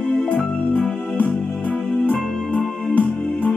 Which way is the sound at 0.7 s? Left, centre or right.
Left.